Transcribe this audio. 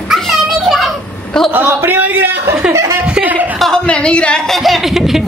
अपनी बार गिरा, अब मैंने गिराया।